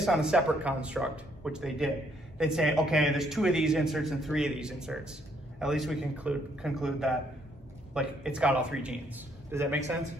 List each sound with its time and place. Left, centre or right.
0.0 s a man's voice: centre